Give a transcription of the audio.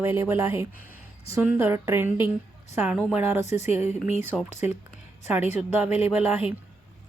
Available आहे. सुंदर trending Sanu Banarasi semi soft silk साडीसुद्धा available आहे.